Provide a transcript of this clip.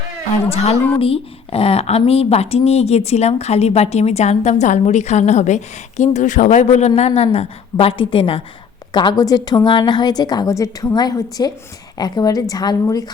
আর ঝালমুড়ি আমি বাটি নিয়ে গিয়েছিলাম, খালি বাটি, আমি জানতাম ঝালমুড়ি খাওয়ানো হবে, কিন্তু সবাই বললো না না না, বাটিতে না, কাগজের ঠোঙা আনা হয়েছে, কাগজের ঠোঙায় হচ্ছে একেবারে ঝালমুড়ি।